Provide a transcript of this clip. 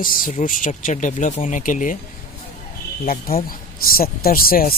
Root structure develop होने के लिए लगभग 70 से